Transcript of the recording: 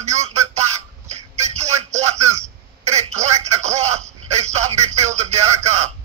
Amusement park. They join forces and they trek across a zombie-filled America.